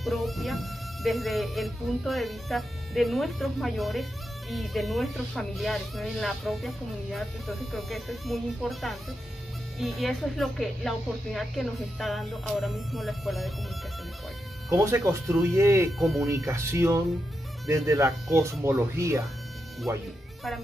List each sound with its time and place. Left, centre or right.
0.0 s speech: centre
14.7 s speech: centre
16.0 s speech: centre
16.3 s speech: centre